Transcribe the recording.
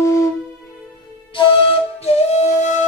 (no speech)